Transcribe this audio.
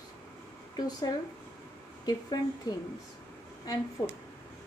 to sell different things and food.